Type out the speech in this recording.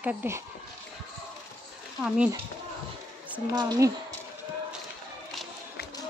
कर दे। आमीन सुम्मा आमीन।